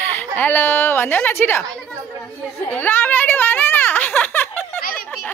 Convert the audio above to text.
Hello भनिदेऊ न छिटो, राम्ररी भन न।